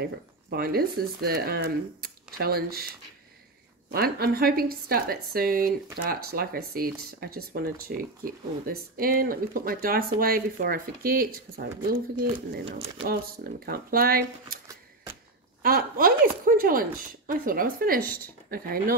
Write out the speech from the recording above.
Favorite binders is the challenge one. I'm hoping to start that soon, but like I said, I just wanted to get all this in. Let me put my dice away before I forget, because I will forget and then I'll get lost and then we can't play. Oh yes, coin challenge. I thought I was finished. Okay, not.